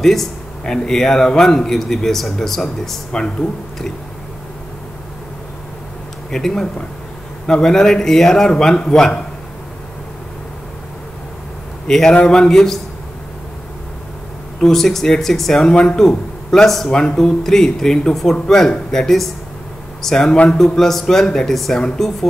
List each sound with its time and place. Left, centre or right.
0.0 s a man's voice: centre
3.1 s a man's voice: centre
6.3 s a man's voice: centre
11.9 s a man's voice: centre
14.6 s a man's voice: centre